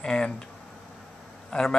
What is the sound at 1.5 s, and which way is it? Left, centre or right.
Speech, left.